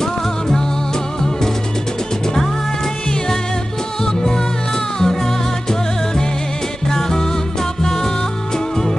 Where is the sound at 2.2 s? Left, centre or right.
Centre.